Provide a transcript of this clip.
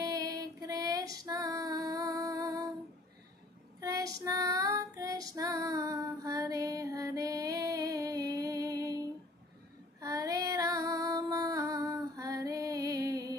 Krishna, Krishna Krishna, Hare Hare, Hare Rama, Hare.